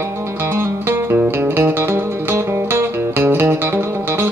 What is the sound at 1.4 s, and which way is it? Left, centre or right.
Music, right.